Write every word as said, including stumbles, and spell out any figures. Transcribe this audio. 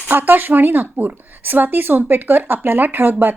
आकाशवाणी नागपूर. स्वाती सोनपेठकर आपल्याला ठळक बातम्या.